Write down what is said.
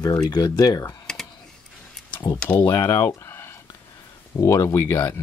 Very good there. We'll pull that out. What have we got?